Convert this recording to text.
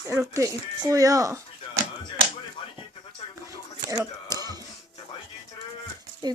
이렇게 있고요. 이렇게.